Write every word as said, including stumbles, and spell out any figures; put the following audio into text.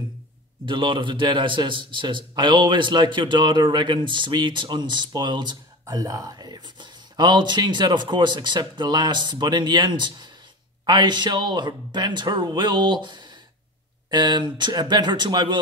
The Lord of the Dead, I says, says, I always liked your daughter, Regan, sweet, unspoiled, alive. I'll change that, of course, except the last, but in the end, I shall bend her will, um, to, uh, bend her to my will.